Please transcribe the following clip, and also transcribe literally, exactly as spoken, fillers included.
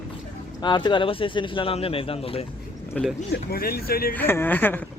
Ben artık araba seslerini falan anlıyorum evden dolayı. Öyle. Modelini söyleyebilir miyim?